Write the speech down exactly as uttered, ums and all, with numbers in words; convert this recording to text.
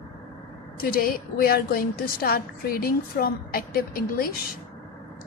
Today we are going to start reading from Active English.